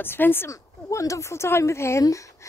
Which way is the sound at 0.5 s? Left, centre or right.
Left.